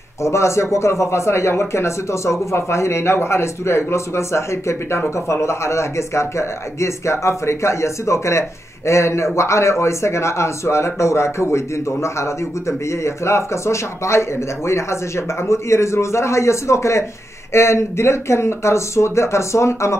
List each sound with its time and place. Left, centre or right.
0.2 s speech: left